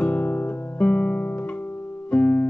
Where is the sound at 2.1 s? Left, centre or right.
Left.